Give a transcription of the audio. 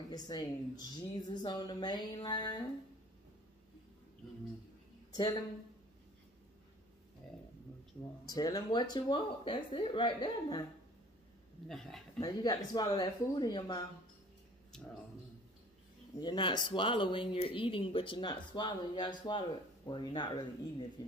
You can sing Jesus on the main line. Mm-hmm. Tell him. What you want. Tell him what you want. That's it right there now. Now you got to swallow that food in your mouth. You're not swallowing, you're eating, but you're not swallowing. You got to swallow it. Well, you're not really eating if you're